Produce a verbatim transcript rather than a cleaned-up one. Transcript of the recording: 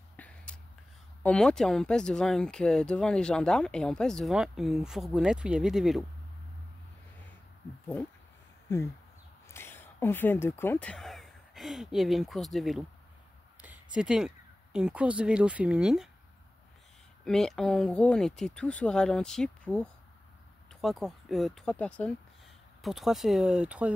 On monte et on passe devant, une, devant les gendarmes et on passe devant une fourgonnette où il y avait des vélos. Bon. Hmm. En fin de compte, il y avait une course de vélo. C'était une course de vélo féminine. Mais en gros, on était tous au ralenti pour trois, euh, trois personnes, pour trois, euh, trois.